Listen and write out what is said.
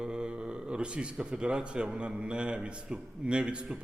Російська Федерація, вона не відступає.